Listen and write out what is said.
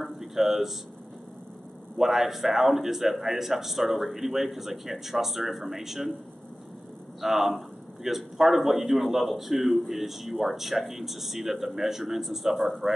Because what I have found is that I just have to start over anyway because I can't trust their information. Because part of what you do in a level 2 is you are checking to see that the measurements and stuff are correct.